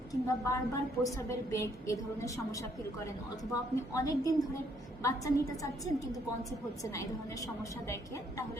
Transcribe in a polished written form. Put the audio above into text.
কিংবা বারবার প্রস্রাবের বেগ, এ ধরনের সমস্যা ফিল করেন, অথবা আপনি অনেক দিন ধরে বাচ্চা নিতে চাচ্ছেন কিন্তু কনসিভ হচ্ছে না, এ ধরনের সমস্যা দেখেন, তাহলে।